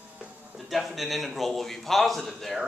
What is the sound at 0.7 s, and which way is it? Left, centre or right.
A man's voice, centre.